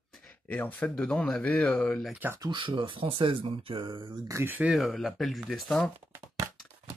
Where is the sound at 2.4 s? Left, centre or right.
Right.